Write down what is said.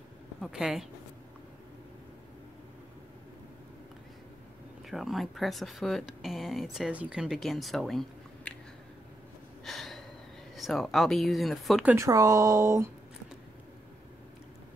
Okay. Drop my presser foot and it says you can begin sewing. So I'll be using the foot control.